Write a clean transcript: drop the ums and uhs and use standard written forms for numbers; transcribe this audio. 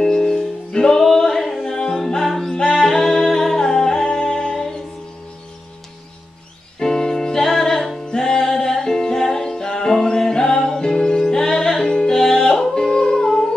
Blowing on my mind. Da da da da da da da da da da.